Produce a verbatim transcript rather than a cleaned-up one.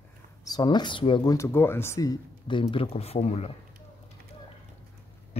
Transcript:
So next we are going to go and see the empirical formula.